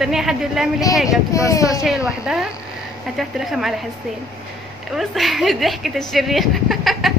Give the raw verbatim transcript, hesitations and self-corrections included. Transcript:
مستنيه حد يقول لها اعملي حاجة، بتتوصلش هي لوحدها، هتروح ترخم على حسين. بص ضحكة الشرير.